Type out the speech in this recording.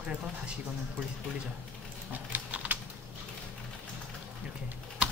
그래서 다시 이거는 돌리죠. 이렇게.